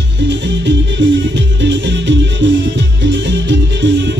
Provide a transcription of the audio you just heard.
(no speech)